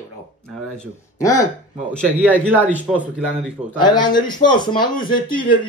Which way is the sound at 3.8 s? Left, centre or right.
Centre.